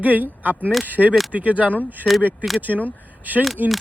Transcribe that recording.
আগেই আপনি সেই ব্যক্তিকে জানুন, সেই ব্যক্তিকে চিনুন, সেই।